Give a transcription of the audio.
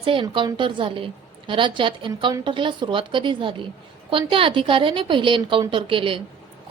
Encounter झाले? राज्यात एन्काउंटरला सुरुवात कधी झाली? कोणत्या अधिकाऱ्याने पहिले एन्काउंटर केले?